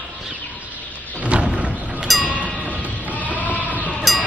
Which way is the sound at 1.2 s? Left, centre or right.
Right.